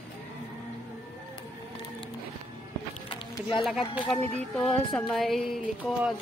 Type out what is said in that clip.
Naglalakad po kami dito sa may likod.